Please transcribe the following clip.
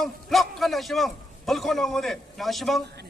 Pilakan na·simang bilko nangode, na·simang.